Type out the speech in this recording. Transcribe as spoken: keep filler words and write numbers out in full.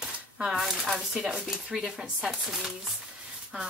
Uh, obviously that would be three different sets of these. Um,